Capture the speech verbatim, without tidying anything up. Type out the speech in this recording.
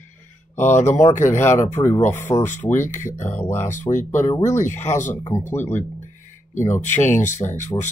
Uh, the market had a pretty rough first week uh, last week, but it really hasn't completely, you know, changed things. We're